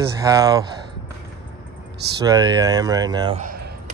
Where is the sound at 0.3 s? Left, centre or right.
Centre.